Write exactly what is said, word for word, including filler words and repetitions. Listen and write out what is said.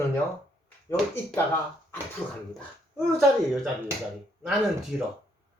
여기 있다가 앞으로 갑니다. 요 자리, 요 자리, 요 자리. 나는 뒤로.